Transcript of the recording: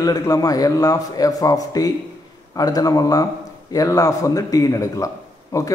எடுக்கலாமா? L of F of t. அடுத்து என்ன பண்ணலாம்? எல் ஆஃப் வந்து டீன்னு எடுக்கலாம். ஓகே.